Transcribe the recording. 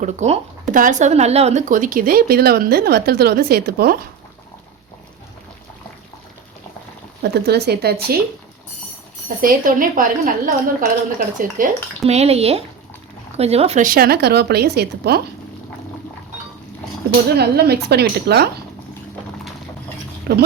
கொடுக்கும். தால் சாதம் நல்லா வந்து கொதிக்குது. இப்போ இதில் வந்து இந்த வத்தல் தூளை வந்து சேர்த்துப்போம். வத்தல் தூளை சேர்த்தாச்சு. சேர்த்த உடனே பாருங்கள், நல்லா வந்து ஒரு கலர் வந்து கிடச்சிருக்கு. மேலேயே கொஞ்சமாக ஃப்ரெஷ்ஷான கருவேப்பிலையும் சேர்த்துப்போம். இப்போ வந்து நல்லா மிக்ஸ் பண்ணி விட்டுக்கலாம். ரொம்ப